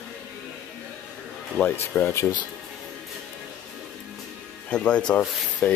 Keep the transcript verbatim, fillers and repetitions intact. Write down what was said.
Light scratches. Headlights are faded.